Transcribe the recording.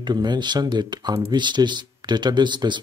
To mention that on which database specific.